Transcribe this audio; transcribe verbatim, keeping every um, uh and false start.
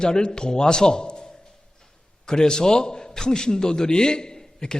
자를 도와서 그래서 평신도들이 이렇게.